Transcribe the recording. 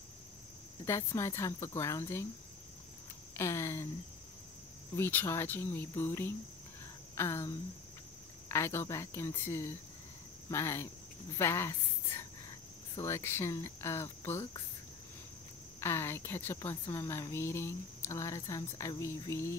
That's my time for grounding and recharging, rebooting. I go back into my vast selection of books. I catch up on some of my reading. A lot of times I reread.